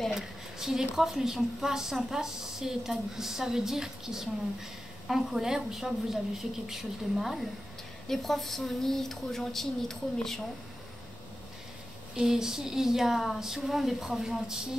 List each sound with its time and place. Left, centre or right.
0.1 s a woman's voice: centre
12.2 s a woman's voice: centre